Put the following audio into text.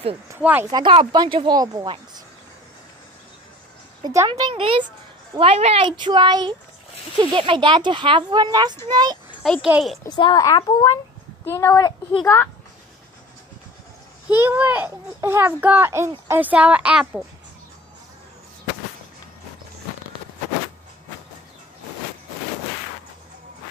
Food twice. I got a bunch of horrible ones. The dumb thing is, right when I tried to get my dad to have one last night, like a sour apple one, do you know what he got? He would have gotten a sour apple.